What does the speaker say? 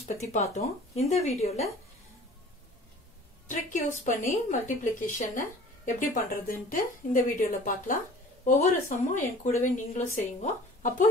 பத்தி பார்த்தோம். இந்த வீடியோல ட்ரிக் யூஸ் பண்ணி மல்டிப்ளிகேஷனை எப்படி பண்றதுன்ட்டு இந்த வீடியோல பார்க்கலாம். ஒவ்வொரு சம்மும் என் கூடவே நீங்களும் செய்யுங்க. அப்போ.